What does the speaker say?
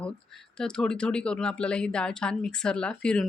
तर थोडी थोडी करून आपल्याला ही डाळ छान मिक्सरला फिरून.